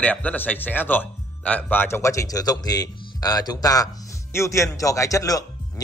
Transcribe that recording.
Đẹp, rất là sạch sẽ rồi. Đấy, và trong quá trình sử dụng thì chúng ta ưu tiên cho cái chất lượng.